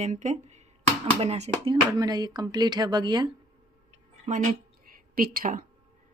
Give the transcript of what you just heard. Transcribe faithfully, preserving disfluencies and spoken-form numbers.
पे आप बना सकते हैं। और मेरा ये कंप्लीट है बगिया माने पिट्ठा।